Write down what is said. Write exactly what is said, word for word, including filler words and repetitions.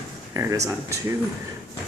There it is on two.